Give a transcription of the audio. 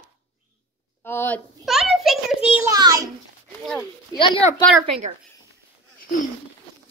Butterfingers, Eli! Yeah, you're a Butterfinger.